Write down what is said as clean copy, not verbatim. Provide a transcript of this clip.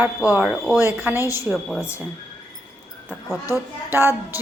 তারপর ও এখানেই শুয়ে পড়েছে। তা কতটা।